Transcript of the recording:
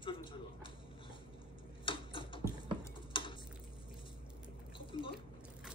저 좀 찾아와. 커피인가?